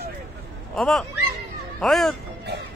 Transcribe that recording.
Ama hayır.